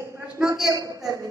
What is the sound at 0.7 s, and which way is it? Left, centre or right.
Speech, right.